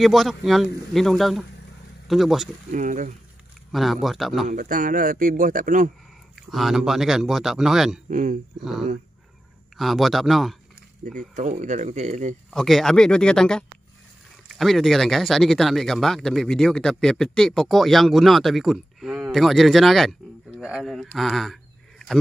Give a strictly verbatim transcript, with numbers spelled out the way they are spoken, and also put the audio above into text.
Buah tu yang lindung daun tu. Tunjuk buah sikit. Hmm, tu. Mana buah tak penuh? Ha, batang ada tapi buah tak penuh. Ha, nampak ni kan buah tak penuh kan? Hmm. Ha. Ha, buah tak penuh. Jadi teruk kita nak kutip ni. Okey, ambil dua tiga tangkai. Ambil dua tiga tangkai. Saat ni kita nak ambil gambar, kita ambil video, kita petik pokok yang guna tabikun. Hmm. Tengok je rencana kan? Hmm, perbezaan. Ha, ha.